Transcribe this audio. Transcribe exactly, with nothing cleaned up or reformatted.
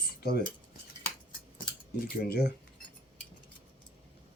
Tabi. İlk önce.